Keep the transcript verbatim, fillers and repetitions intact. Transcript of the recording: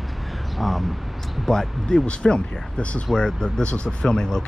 Um, but it was filmed here. This is where the, this was the filming location.